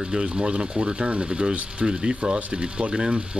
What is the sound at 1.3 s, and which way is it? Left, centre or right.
Speech, right.